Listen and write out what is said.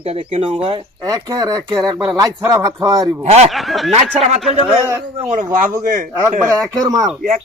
কেন হয়? একের একের একবারে লাইট ছাড়া ভাত খাওয়া হারিব। হ্যাঁ, নাচ ছাড়া ভাত খেলে যাবে আমার বাবুকে। একবারে একের মাল। এক।